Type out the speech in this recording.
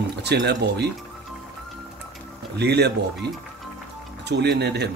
အချင်လဲပေါ်ပြီလေးလဲပေါ်ပြီအချိုလေးနဲ့တဲ့။